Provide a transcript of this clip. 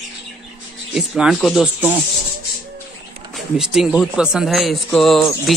इस प्लांट को दोस्तों मिस्टिंग बहुत पसंद है, इसको बीच।